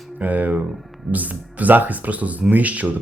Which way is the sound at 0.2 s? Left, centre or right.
Right.